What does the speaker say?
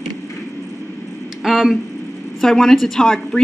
So I wanted to talk briefly.